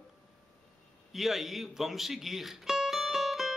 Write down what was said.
E aí vamos seguir.